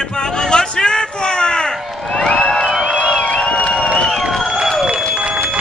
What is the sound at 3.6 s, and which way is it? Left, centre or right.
Crowd, left.